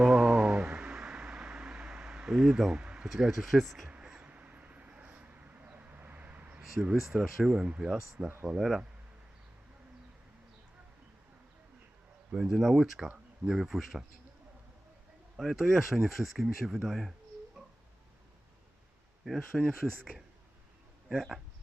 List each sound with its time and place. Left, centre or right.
0.0 s a sound: right
0.9 s a sound: centre
3.1 s speech: centre
4.2 s vehicle: right
6.6 s a sound: centre
6.9 s speech: centre
7.6 s speech: centre
7.9 s speech: centre
12.3 s speech: centre
15.4 s speech: centre
17.6 s a sound: centre
19.5 s speech: centre
21.1 s speech: centre